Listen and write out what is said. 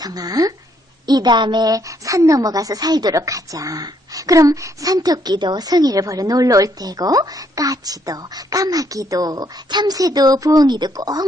성아, 이 다음에 산 넘어가서 살도록 하자. 그럼 산토끼도 성의를 보러 놀러 올 테고, 까치도, 까마귀도, 참새도, 부엉이도 꼭.